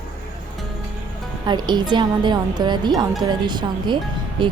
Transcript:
আর এই যে আমাদের অন্তরাদির সঙ্গে।